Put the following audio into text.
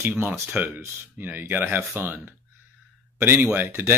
Keep him on his toes. You know, you got to have fun. But anyway, today